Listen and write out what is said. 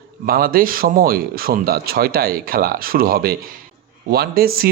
বাংলাদেশ সময় সন্ধ্যা 6টায় খেলা শুরু হবে। One day.